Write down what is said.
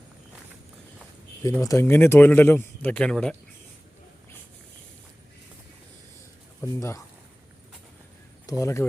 പിന്നെ തെങ്ങിന് തോലിടലും ഇതൊക്കെയാണ് ഇവിടെ. എന്താ തോലൊക്കെ.